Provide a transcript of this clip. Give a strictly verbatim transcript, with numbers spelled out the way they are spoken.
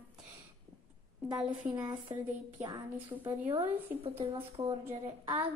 Dalle finestre dei piani superiori si poteva scorgere.